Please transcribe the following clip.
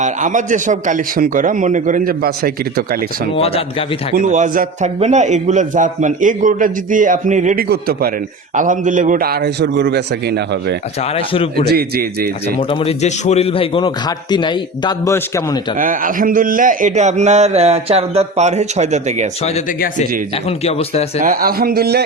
আর আমার যে সব কালেকশন করা, মনে করেন যে বাছাইকৃত কালেকশন, কোনো অজাত গাভী থাকে কোনো অজাত থাকবে না। এগুলো জাত মান, এই গরুটা যদি আপনি রেডি করতে পারেন, আলহামদুলিল্লাহ গরুটা 250 গরু বেচা কিনা হবে। আচ্ছা, 250-র উপরে। জি জি জি। আচ্ছা, মোটামুটি যে শরীর ভাই কোনো ঘাটতি নাই। দাঁত বয়স কেমন এটা? আলহামদুলিল্লাহ এটা আপনার 4 দাঁত পার হয়ে 6 দাঁতে গেছে। 6 দাঁতে গেছে। জি। এখন কি অবস্থায় আছে? আলহামদুলিল্লাহ।